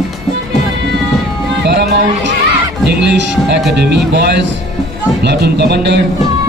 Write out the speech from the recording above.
Paramount English Academy Boys, platoon commander.